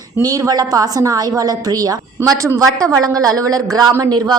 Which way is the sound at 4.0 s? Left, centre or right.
Right.